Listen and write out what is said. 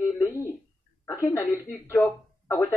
Kele ii, kakinyalil biikchok ako.